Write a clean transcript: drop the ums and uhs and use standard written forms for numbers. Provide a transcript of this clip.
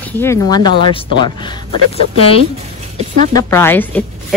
Here in $1 store. But it's okay. It's not the price.